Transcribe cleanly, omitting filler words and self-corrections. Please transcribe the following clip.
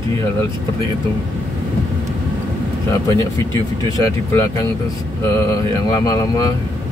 Hal-hal seperti itu. Saya banyak video-video saya di belakang itu yang lama-lama.